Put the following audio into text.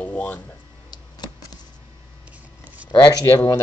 1. Or actually everyone